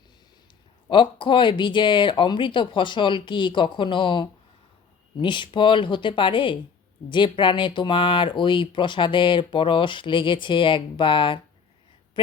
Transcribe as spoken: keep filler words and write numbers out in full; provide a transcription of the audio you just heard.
অক্ষয় বীজের অমৃত ফসল কি কখনো নিষ্ফল হতে পারে? যে প্রাণে তোমার ওই প্রসাদের পরশ লেগেছে একবার।